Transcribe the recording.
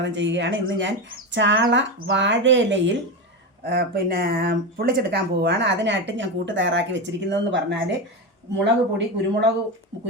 ചെയ്യുകയാണ്. ഇന്ന് ഞാൻ ചാള വാഴയിലയിൽ പിന്നെ പൊള്ളിച്ചെടുക്കാൻ പോവുകയാണ്. അതിനായിട്ട് ഞാൻ കൂട്ട് തയ്യാറാക്കി വെച്ചിരിക്കുന്നതെന്ന് പറഞ്ഞാൽ മുളക് പൊടി, കുരുമുളക്.